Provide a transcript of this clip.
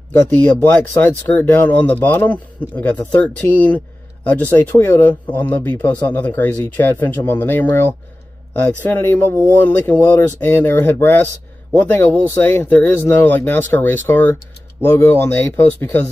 Got the black side skirt down on the bottom. I got the 13, just a Toyota on the B post, not nothing crazy. Chad Finchum on the name rail. Xfinity, Mobil 1, Lincoln Welders, and Arrowhead Brass. One thing I will say, there is no like NASCAR race car logo on the A post because